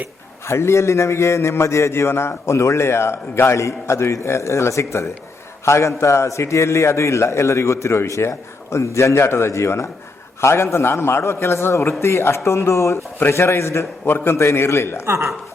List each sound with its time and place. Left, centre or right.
0.4 s a man's voice: left
14.0 s a man's voice: left
14.3 s a man's voice: left
15.0 s speech: right